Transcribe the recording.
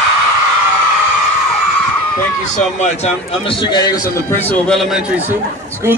Thank you so much. I'm Mr. Gallegos. I'm the principal of elementary school.